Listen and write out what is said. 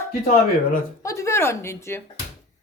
Git abiye ver hadi. Hadi ver anneciğim.